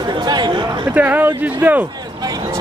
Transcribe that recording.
What the hell did you do?